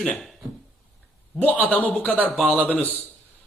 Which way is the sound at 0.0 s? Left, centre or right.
Centre.